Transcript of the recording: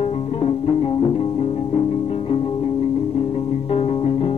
(no speech)